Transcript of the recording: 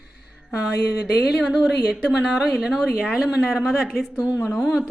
இது டெய்லி வந்து ஒரு 8 மணி நேரம் இல்லைன்னா ஒரு 7 மணி நேரமாவது அட்லீஸ்ட் தூங்கணும்.